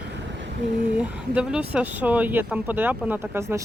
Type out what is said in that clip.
І дивлюся, що є там подряпина така значна.